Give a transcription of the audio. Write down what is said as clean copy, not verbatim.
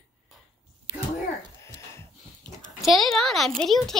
Come here. Turn it on. I'm videotaping.